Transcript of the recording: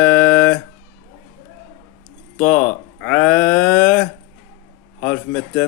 Da, a harf metten.